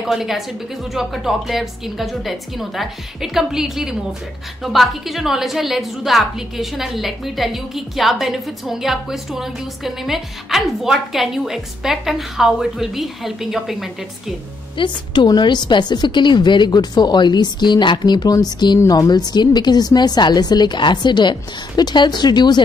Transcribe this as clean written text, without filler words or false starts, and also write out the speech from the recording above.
Glycolic acid, because वो जो आपका top layer skin का जो डेड स्किन होता है, it completely removes it. Now बाकी की जो नॉलेज है, let's do the application and let me tell you कि क्या बेनिफिट्स होंगे आपको इस टोनर यूज करने में and what can you expect and how it will be helping your pigmented skin. This toner is specifically very good for oily skin, acne prone skin, normal skin because इसमें salicylic acid है, तो it helps reduce.